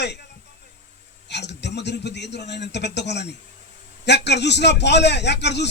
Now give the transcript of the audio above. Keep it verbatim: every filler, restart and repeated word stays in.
వాడికి దిమ్మ తిరిగిపోయింది, ఏందిరా నాయన ఇంత పెద్ద కొలని, ఎక్కడ చూసినా పాలే, ఎక్కడ చూసినా.